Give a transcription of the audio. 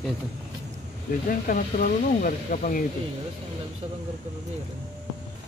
Itu. Ya, jangan karena terlalu longgar kapang itu. Iya, harusnya nggak bisa longgar kalau dia.